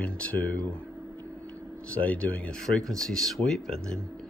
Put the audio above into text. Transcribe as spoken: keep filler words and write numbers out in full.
Into, say, doing a frequency sweep and then